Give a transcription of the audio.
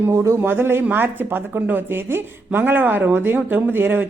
3 మొదలై మార్చి 11వ తేదీ మంగళవారం ఉదయం 9:20.